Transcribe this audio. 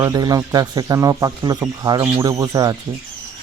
দেখলাম সেখানেও পাখিগুলো সব ঘাড় মুড়ে বসে আছে।